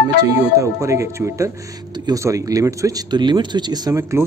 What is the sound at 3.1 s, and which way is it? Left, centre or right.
Speech, right.